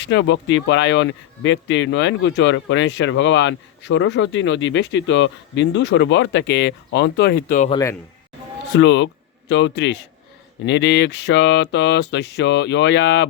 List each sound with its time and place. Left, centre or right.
0.0 s speech: left
7.7 s speech: centre
8.8 s speech: left